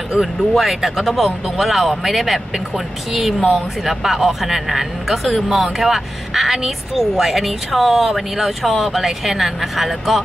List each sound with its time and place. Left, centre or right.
0.1 s speech: centre